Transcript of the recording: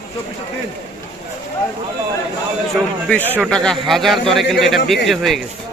2400 টাকা হাজার দরে কিন্তু এটা বিক্রি হয়ে গেছে।